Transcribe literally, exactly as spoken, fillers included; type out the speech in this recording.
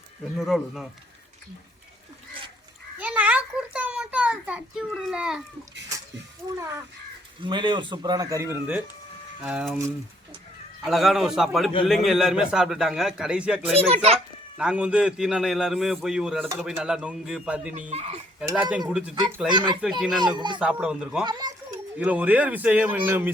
எண்ணூறுவா உள்ளதுண்ணா. ஏன் நான் கொடுத்தா மட்டும் அதை தட்டி விடல பூனா. உண்மையிலேயே ஒரு சூப்பரான கறி விருந்து. ஆம், அழகான ஒரு சாப்பாடு. பிள்ளைங்க எல்லாருமே சாப்பிட்டுட்டாங்க. கடைசியாக கிளைமேக்ஸாக நாங்கள் வந்து தீனாண்ணன் எல்லாருமே போய் ஒரு இடத்துல போய் நல்லா நொங்கு பதினி எல்லாத்தையும் குடிச்சிட்டு கிளைமேக்ஸில் தீனாண்ணை கூப்பிட்டு சாப்பிட வந்திருக்கோம். இதில் ஒரே ஒரு விஷயம் இன்னும்.